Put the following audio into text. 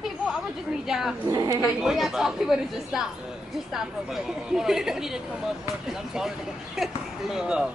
People, I would just need y'all. Like, when y'all talk, people to just stop. Just stop real quick. Hold on, you need to come up more because I'm taller than you. There you go.